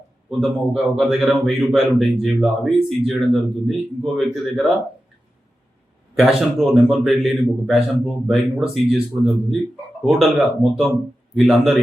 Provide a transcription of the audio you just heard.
ఒకరి దగ్గర 1000 రూపాయలు ఉంటాయి జేబులో, అవి సీజ్ చేయడం జరుగుతుంది. ఇంకో వ్యక్తి దగ్గర passion pro number plate లేని ఒక passion pro bike కూడా సీజ్ చేసుకోవడం జరుగుతుంది. టోటల్ గా మొత్తం వీళ్ళందరూ.